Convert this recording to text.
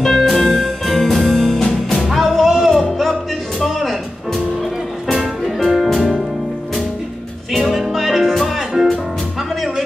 I woke up this morning feeling mighty fine. How many